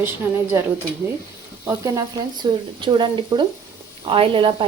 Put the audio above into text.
అనేది జరుగుతుంది. ఓకేనా ఫ్రెండ్స్? చూడండి ఇప్పుడు ఆయిల్ ఎలా.